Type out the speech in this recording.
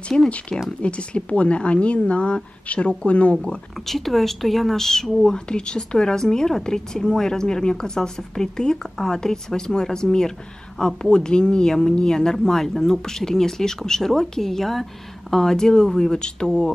Ботиночки, эти слипоны, они на широкую ногу. Учитывая, что я ношу 36 размер, а 37 размер мне оказался впритык, а 38 размер по длине мне нормально, но по ширине слишком широкий, я делаю вывод, что